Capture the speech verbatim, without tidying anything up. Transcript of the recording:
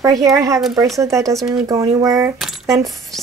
Right here I have a bracelet that doesn't really go anywhere. Then